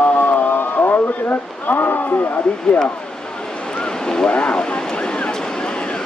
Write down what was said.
Oh, look at that. Oh, Aditya. Wow.